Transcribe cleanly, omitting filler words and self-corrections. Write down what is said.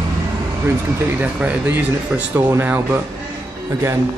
Room's completely decorated. They're using it for a store now, but again,